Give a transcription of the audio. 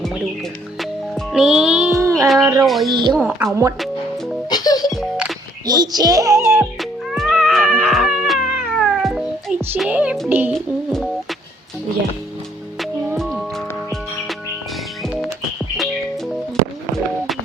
มาดูผง นี่อร่อยห่อเอาหมด อีเชฟ ไอเชฟดี อย่า